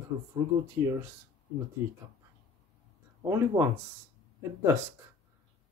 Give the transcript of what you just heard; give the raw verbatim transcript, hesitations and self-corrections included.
Her frugal tears in a teacup. Only once, at dusk.